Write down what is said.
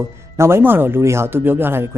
နောက်ပိုင်းမှာတော့လူတွေဟာသူပြောပြထားတဲ့ခွ